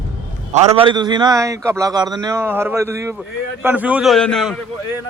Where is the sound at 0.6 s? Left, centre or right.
Centre.